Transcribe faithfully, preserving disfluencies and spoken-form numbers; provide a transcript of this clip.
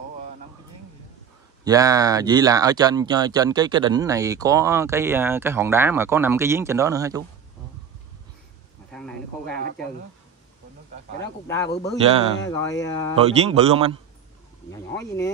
Dạ, vậy là ở trên trên cái cái đỉnh này có cái cái hòn đá mà có năm cái giếng trên đó nữa hả chú? Thang này nó khô gan hết trơn. Cái đó cục đa bự bự. Yeah. Rồi rồi giếng bự không anh? Nhỏ nhỏ gì nè.